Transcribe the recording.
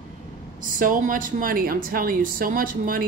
So much money, I'm telling you, so much money.